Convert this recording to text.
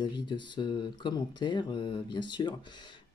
Vis-à-vis de ce commentaire, bien sûr.